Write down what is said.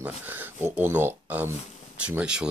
Or not, to make sure.